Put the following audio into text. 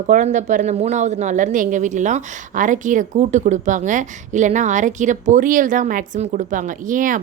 குழந்த பிறந்த 3வது நாள்லேருந்து எங்கள் வீட்டிலலாம் அரைக்கீரை கூட்டு கொடுப்பாங்க. இல்லைன்னா அரைக்கீரை பொரியல் தான் மேக்ஸிமம் கொடுப்பாங்க. ஏன்?